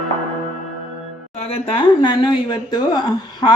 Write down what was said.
ಸ್ವಾಗತ. ನಾನು ಇವತ್ತು.